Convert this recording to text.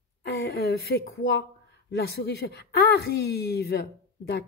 Fait quoi? La souris fait arrive. D'accord.